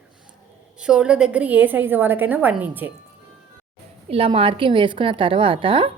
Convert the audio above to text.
Shoulder దగ్గర ఏ size వాళ్ళకైనా 1 ఇంచే. ఇలా మార్కింగ్ వేసుకున్న తర్వాత.